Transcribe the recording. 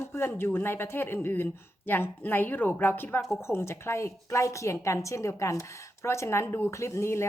พื่อนๆอยู่ในประเทศอื่นๆ อย่างในยุโรปเราคิดว่าก็คงจะใกล้เคียงกันเช่นเดียวกัน เพราะฉะนั้นดูคลิปนี้แล้ว